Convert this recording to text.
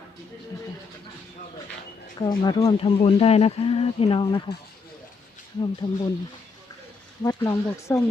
นะคะ ก็มาร่วมทำบุญได้นะคะ พี่น้องนะคะ ร่วมทำบุญ วัดหนองบวกส้ม